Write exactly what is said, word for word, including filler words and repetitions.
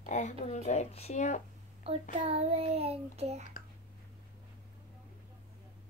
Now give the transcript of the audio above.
Eh, bunu da açayım. O kahverengi.